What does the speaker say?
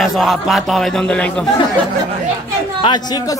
Esos zapatos, a ver dónde le encontré. Ah, chicos.